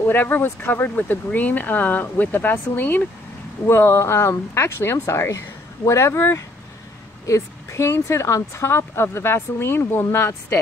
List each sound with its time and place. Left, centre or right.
0.1 s a woman's voice: left